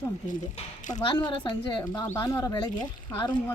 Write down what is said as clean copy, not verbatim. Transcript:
ಅಂತ ಹೇಳಿದೆ. ಭಾನುವಾರ ಸಂಜೆ, ಭಾನುವಾರ ಬೆಳಗ್ಗೆ 6:30.